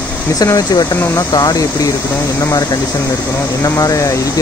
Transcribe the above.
மிஷினை வச்சு வெட்டணும்னா காடு எப்படி இருக்கணும், என்ன மாதிரி கண்டிஷனில் இருக்கணும், என்ன மாதிரி.